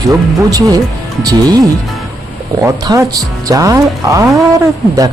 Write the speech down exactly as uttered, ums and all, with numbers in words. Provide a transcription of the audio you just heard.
সুযোগ বুঝে যেই কথা যায় আর দেখা।